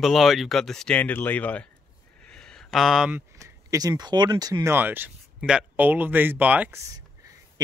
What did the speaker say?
Below it, you've got the standard Levo. It's important to note that all of these bikes